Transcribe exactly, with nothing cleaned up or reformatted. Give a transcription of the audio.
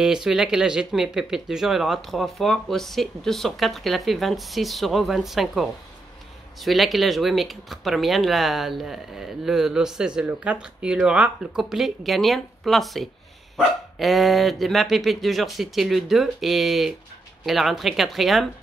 Et celui-là qui a jeté mes pépites du jour, il aura trois fois aussi deux sur quatre, qu'il a fait vingt-six euros, vingt-cinq euros. Celui-là qui a joué mes quatre premières, la, la, le, le seize et le quatre, il aura le couplet gagnant placé. Euh, ma pépite du jour, c'était le deux et elle a rentré quatrième.